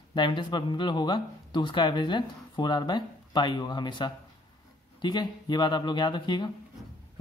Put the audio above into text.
Diameter से perpendicular होगा तो उसका average length 4r by pi होगा हमेशा, ठीक है। ये बात आप लोग याद रखिएगा।